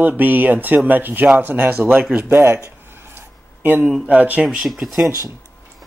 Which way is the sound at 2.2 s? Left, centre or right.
Right.